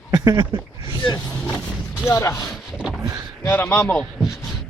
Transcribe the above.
Jest. Miara. Miara, mamo.